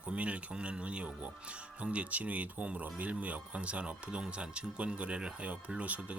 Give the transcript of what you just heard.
고민을 겪는 운이 오고 형제 친구의 도움으로 밀무역, 광산업, 부동산, 증권거래를 하여 불로소득을